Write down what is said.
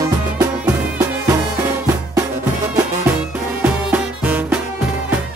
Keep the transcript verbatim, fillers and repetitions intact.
(no speech)